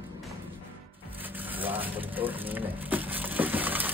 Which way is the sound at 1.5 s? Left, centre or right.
Centre.